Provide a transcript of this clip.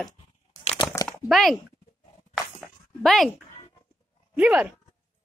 Bank, bank, river.